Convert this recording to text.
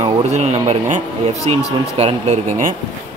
Original நம்பருங்க. FC insurance கரண்ட்டில் இருக்குங்க.